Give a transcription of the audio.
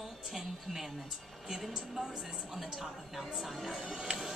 Ten Commandments given to Moses on the top of Mount Sinai.